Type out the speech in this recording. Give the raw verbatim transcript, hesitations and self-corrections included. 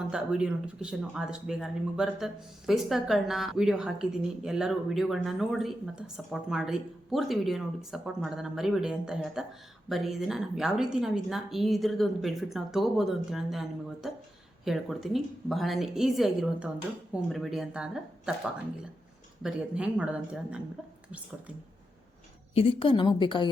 ಅಂತ video notification ಆದಷ್ಟು ಬೇಗ ನಿಮಗೆ ಬರುತ್ತೆ. ಫೇಸ್ ಪ್ಯಾಕ್ಗಳನ್ನ ವಿಡಿಯೋ ಹಾಕಿದ್ದೀನಿ, ಎಲ್ಲರೂ ವಿಡಿಯೋಗಳನ್ನ ನೋಡ್ರಿ ಮತ್ತು ಸಪೋರ್ಟ್ ಮಾಡಿರಿ. ಪೂರ್ತಿ ವಿಡಿಯೋ ನೋಡಿ ಸಪೋರ್ಟ್ ಮಾಡೋದನ್ನ ಮರಿಬೇಡಿ ಅಂತ ಹೇಳ್ತಾ, ಬರೀ ಇದನ್ನು ನಾವು ಯಾವ ರೀತಿ ನಾವು ಇದನ್ನ ಈ ಇದ್ರದ್ದು ಒಂದು ಬೆನಿಫಿಟ್ ನಾವು ತೊಗೋಬೋದು ಅಂತ ಹೇಳಿ ನಾನು ನಿಮಗೆ ಗೊತ್ತು ಹೇಳ್ಕೊಡ್ತೀನಿ. ಬಹಳನೇ ಈಸಿಯಾಗಿರುವಂಥ ಒಂದು ಹೋಮ್ ರೆಮಿಡಿ ಅಂತ ಅಂದ್ರೆ ತಪ್ಪಾಗಂಗಿಲ್ಲ. ಬರೀ ಅದನ್ನ ಹೆಂಗೆ ಮಾಡೋದು ಅಂತೇಳಿ ನಾನು ನಿಮಗೆ ತೋರಿಸ್ಕೊಡ್ತೀನಿ. ಇದಕ್ಕೆ ನಮಗೆ ಬೇಕಾಗಿ.